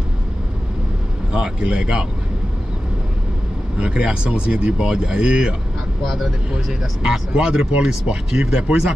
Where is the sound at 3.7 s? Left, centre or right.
Right.